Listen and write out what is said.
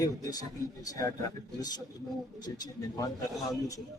એ ઉદ્દેશ્યથી જે છે આ ટ્રાફિક પોલીસ ચોકીનું જે છે નિર્માણ કરવામાં આવ્યું છે.